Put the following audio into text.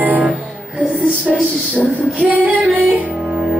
'Cause the space is suffocating me.